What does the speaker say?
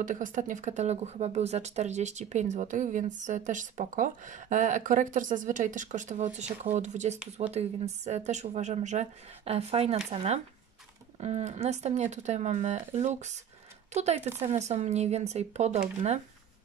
Ostatnio w katalogu chyba był za 45 zł, więc też spoko. Korektor zazwyczaj też kosztował coś około 20 zł, więc też uważam, że fajna cena. Następnie tutaj mamy Lux. Tutaj te ceny są mniej więcej podobne.